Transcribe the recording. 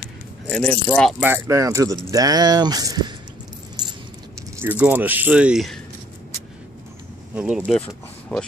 And then drop back down to the dime. You're going to see a little different. Let's